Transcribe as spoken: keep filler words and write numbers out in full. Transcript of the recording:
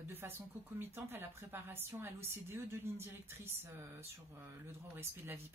De façon concomitante à la préparation à l'O C D E de lignes directrices sur le droit au respect de la vie.